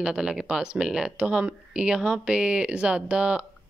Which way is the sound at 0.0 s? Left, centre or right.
Centre.